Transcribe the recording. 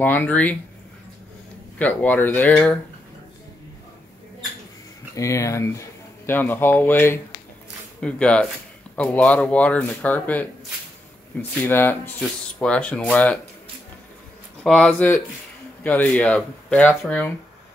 Laundry, got water there. And down the hallway, we've got a lot of water in the carpet. You can see that, it's just splashing wet. Closet, got a bathroom.